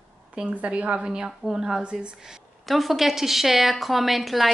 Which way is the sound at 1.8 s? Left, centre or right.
Right.